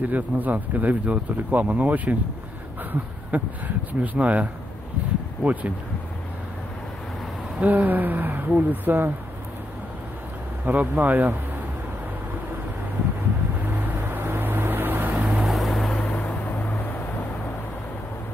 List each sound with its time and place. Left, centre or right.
0.0 s speech: right
7.6 s speech: right
10.6 s speech: right
14.0 s vehicle: right
15.2 s vehicle: centre
16.2 s vehicle: left